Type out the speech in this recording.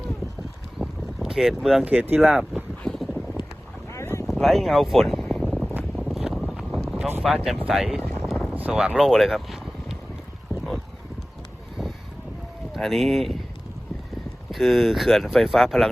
เขตเมืองเขตที่ราบ ไร้เงาฝน ท้องฟ้าแจ่มใส สว่างโล่เลยครับ นู่น อันนี้ คือเขื่อนไฟฟ้าพลัง